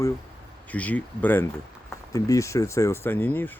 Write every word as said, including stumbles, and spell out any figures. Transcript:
Чужі бренди. Тим більше цей останній ніж.